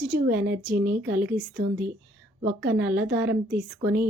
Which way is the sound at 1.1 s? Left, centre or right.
Centre.